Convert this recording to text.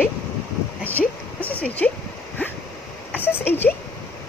AJ? Asa si AJ? Ha? Asa si AJ?